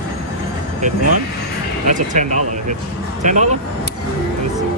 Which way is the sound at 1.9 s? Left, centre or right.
Right.